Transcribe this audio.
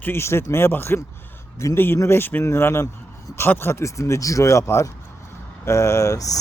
İşletmeye bakın. Günde 25 bin liranın kat kat üstünde ciro yapar.